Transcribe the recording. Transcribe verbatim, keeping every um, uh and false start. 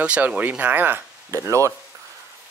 Nước sơn của Dream Thái mà, đỉnh luôn.